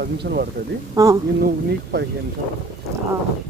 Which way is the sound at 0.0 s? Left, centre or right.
Right.